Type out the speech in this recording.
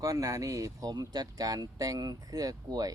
ก่อนหน้านี้ผมจัดการแต่งเครือกล้วย